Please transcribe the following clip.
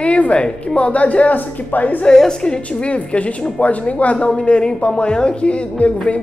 Velho. Que maldade é essa? Que país é esse que a gente vive? Que a gente não pode nem guardar um mineirinho pra amanhã que o nego vem.